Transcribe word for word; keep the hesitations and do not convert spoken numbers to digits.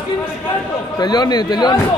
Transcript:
Τελειώνει, τελειώνει.